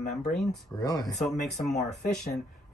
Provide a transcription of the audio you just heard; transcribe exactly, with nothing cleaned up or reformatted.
Membranes. Really? And so it makes them more efficient.